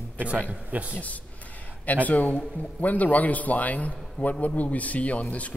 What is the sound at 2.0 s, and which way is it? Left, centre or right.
A man's voice, left.